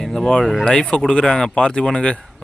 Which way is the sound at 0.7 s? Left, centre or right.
Centre.